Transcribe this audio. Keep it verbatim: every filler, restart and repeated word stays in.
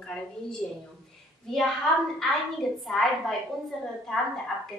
Karę w więzieniu. Wir haben einige Zeit bei unserer Tante.